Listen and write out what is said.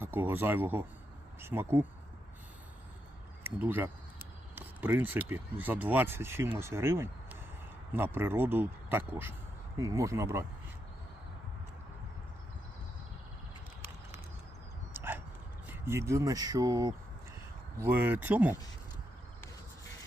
Такого зайвого смаку. Дуже, в принципі, за 20 чимось гривень на природу також можна брати. Єдине, що в цьому.